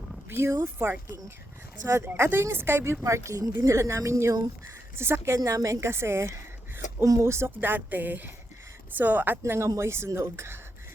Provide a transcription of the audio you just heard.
View Parking. So, ito yung Skyview Parking. Dinala namin yung sasakyan namin kasi umusok dati. So, at nangamoy sunog.